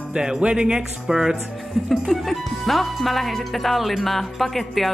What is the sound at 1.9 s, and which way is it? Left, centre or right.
Speech, centre.